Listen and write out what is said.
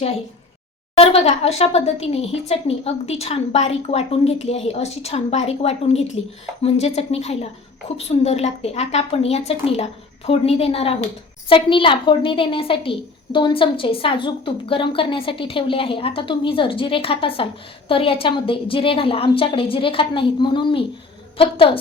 आहे. तर बघा, अशा पद्धतीने ही चटणी अगदी छान बारीक वाटून घेतली आहे. अशी छान बारीक वाटून घेतली म्हणजे चटणी खायला खूप सुंदर लागते. आता आपण या चटणीला फोडणी देणार आहोत. चटणीला फोडणी देण्यासाठी 2 चमचे साजूक तूप गरम करण्यासाठी ठेवले आहे. आता तुम्ही जर जिरे खात असाल तर याच्यामध्ये जिरे घाला. आमच्याकडे जिरे खात नाहीत म्हणून मी फक्त